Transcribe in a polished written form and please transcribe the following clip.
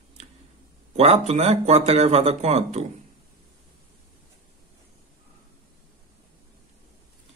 4, né? 4 elevado a quanto?